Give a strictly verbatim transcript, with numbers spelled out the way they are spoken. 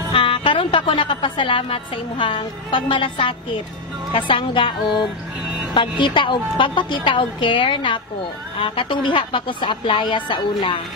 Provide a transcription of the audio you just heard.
Ah, karon pa ko nakapasalamat sa imuhang pagmalasakit, kasangga og pagkita og pagpakita og care nako. Ah, katong diha pa ko sa Aplaya sa una.